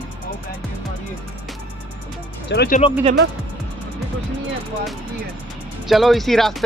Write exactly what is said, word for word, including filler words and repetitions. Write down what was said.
चलो चलो आगे चलना। कुछ नहीं है, पार्क ही है। चलो इसी रास्ते।